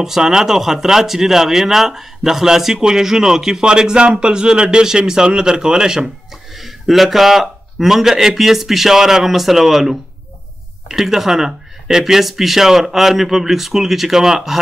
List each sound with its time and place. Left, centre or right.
0.0 s speech: centre
6.5 s speech: centre